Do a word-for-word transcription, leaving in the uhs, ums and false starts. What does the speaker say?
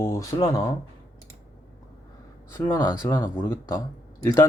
쓸라나? 쓸라나 안 쓸라나 모르겠다. 일단.